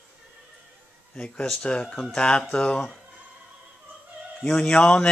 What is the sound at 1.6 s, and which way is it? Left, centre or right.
Speech, centre.